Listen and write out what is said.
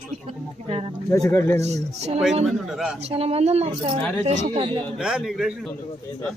Ration card లేని వాళ్ళు. 35 మంది ఉన్నారా? చాలా మంది ఉన్నారు సార్ రేషన్ కార్డులో. నీకు రేషన్.